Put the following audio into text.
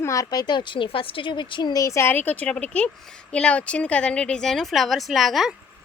మార్పు అయితే వచ్చింది. ఫస్ట్ చూపించింది శారీకి వచ్చేటప్పటికి ఇలా వచ్చింది కదండి డిజైన్, ఫ్లవర్స్ లాగా.